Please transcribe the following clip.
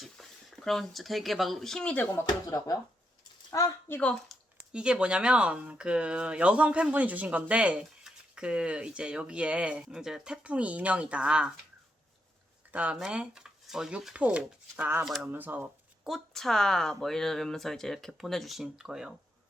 그러면 진짜 되게 막 힘이 되고 막 그러더라고요. 아, 이게 뭐냐면 그 여성 팬분이 주신 건데 그 이제 여기에 이제 태풍이 인형이다. 그 다음에 육포다 뭐 이러면서 꽃차 뭐 이러면서 이제 이렇게 보내주신 거예요.